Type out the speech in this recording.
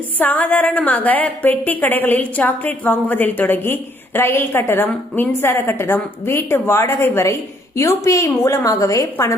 சாதாரணமாக பெட்டி கடைகளில் சாக்லேட் வாங்குவதில் தொடங்கி ரயில் கட்டணம், மின்சார கட்டணம், வீட்டு வாடகை வரை UPI மூலமாகவே பணம்.